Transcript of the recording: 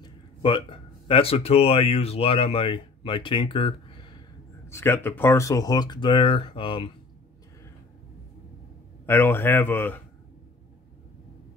But that's a tool I use a lot on my Tinker. It's got the parcel hook there. I don't have a